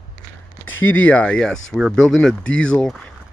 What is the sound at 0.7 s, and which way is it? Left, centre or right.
Speech, left.